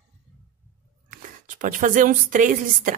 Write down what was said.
A gente pode fazer uns 3 listrados.